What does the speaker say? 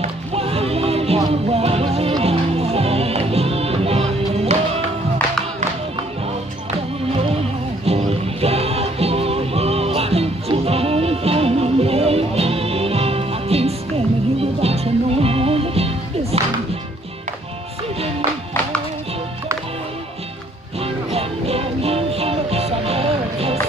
Why, why, why, why, why, why? And whoa, I wanna know now. Why don't you come on home, babe? I can't stand it here without you no longer. Listen, she didn't have to go. That girl knew how much I loved her.